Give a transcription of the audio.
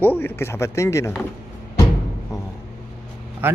이렇게 잡아 당기는.